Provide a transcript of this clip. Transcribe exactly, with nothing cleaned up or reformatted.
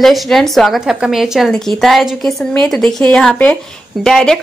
Hello student, स्वागत है आपका मेरे चैनल निकिता एजुकेशन में। तो देखिए यहाँ पे डायरेक्ट।